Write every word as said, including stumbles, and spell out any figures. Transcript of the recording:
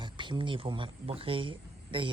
พิมพ์นี่ผมบ่เคยได้เห็น.